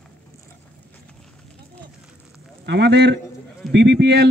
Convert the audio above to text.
আমাদের বিবিপিএল।